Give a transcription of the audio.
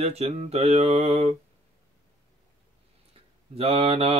चिन्तय। जाना।